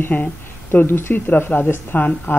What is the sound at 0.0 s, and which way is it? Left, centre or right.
Speech, left.